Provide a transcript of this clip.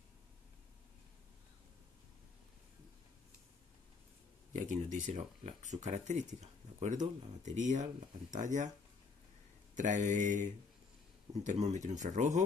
Y aquí nos dice sus características, ¿de acuerdo? La batería, la pantalla, trae un termómetro infrarrojo.